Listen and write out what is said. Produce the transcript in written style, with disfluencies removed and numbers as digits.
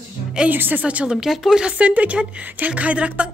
En yüksek ses açalım. Gel Poyraz sen de gel. Gel kaydıraktan.